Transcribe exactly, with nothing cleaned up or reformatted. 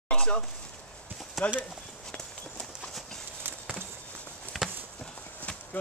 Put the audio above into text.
So. Does it?